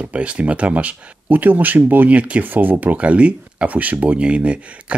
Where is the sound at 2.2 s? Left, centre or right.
Right.